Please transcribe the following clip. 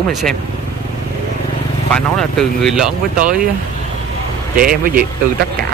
Mình xem, phải nói là từ người lớn với tới trẻ em với gì, từ tất cả.